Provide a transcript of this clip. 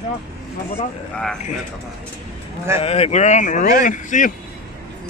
All right, we're on. We're rolling. See you.